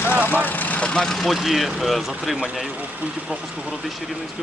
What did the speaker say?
Однак в ході затримання його в пункті пропуску Городище Рівненської